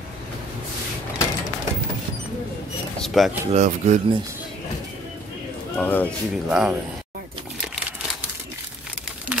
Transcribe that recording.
Spatula of goodness. Oh, she be loud.